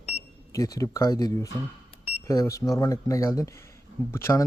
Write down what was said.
Getirip kaydediyorsun. P basıp normal ekrana geldin. Bıçağının.